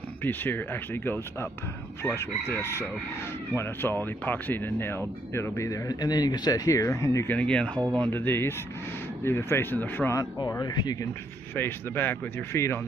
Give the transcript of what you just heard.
piece here actually goes up flush with this, so when it's all epoxied and nailed, it'll be there. And then you can sit here, and you can again hold on to these, either facing the front, or if you can face the back with your feet on